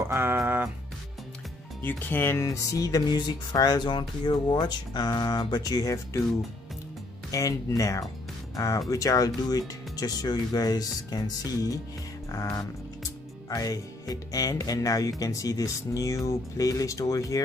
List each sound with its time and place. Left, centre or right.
0.0 s music: right
1.8 s speech: left
3.1 s speech: left
7.2 s speech: left
13.5 s speech: left